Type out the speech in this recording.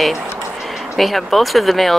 We have both of the males.